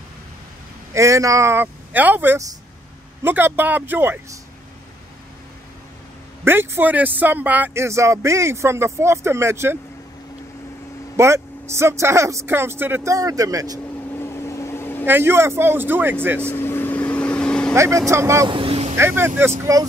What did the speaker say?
And Elvis, look up Bob Joyce. Bigfoot is somebody, is a being from the fourth dimension, but sometimes comes to the third dimension. And UFOs do exist. They've been talking about, they've been disclosing.